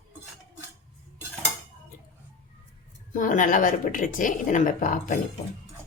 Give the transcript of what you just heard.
மாவு நல்லா வறுபட்டுருச்சு. இதை நம்ம இப்போ ஆஃப் பண்ணிப்போம்.